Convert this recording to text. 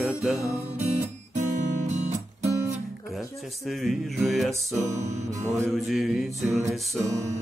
Там. Как часто вижу я сон, мой удивительный сон.